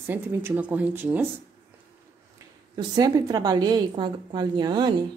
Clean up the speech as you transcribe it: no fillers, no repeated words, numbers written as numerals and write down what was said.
121 correntinhas. Eu sempre trabalhei com a linha Anne.